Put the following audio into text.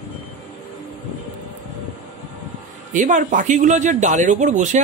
এবার পাখিগুলো যে ডালের ওপর বসে